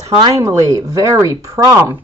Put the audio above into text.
Timely, very prompt.